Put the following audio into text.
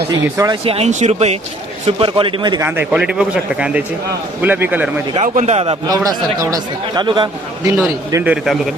ठीक आहे, 1680 रुपये. सुपर क्वालिटीमध्ये कांदा आहे. क्वालिटी बघू शकता कांद्याची, गुलाबी कलर मध्ये. गाव कोणता दादा आपलं? Kavda sir, Kavda sir. तालुका? दिंडोरी. दिंडोरी तालुका.